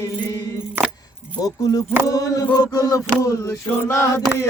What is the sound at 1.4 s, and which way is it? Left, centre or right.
Speech, left.